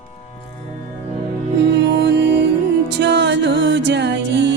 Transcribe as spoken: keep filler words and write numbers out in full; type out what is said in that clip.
মন চলো যাই।